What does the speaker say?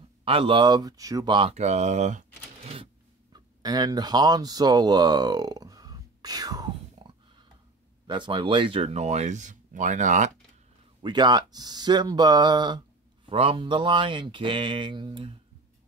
I love Chewbacca. And Han Solo. Pew. That's my laser noise. Why not? We got Simba from The Lion King.